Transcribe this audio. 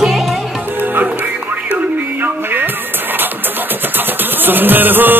सुंदर हो।